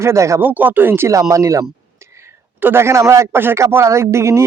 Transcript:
দেখাবো কত ইঞ্চি লম্বা নিলাম। তো দেখেন আমরা এক পাশের কাপড় আরেক দিকে নিয়ে।